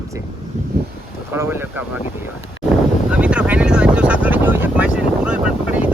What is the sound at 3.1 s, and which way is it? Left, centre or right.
Vehicle, centre.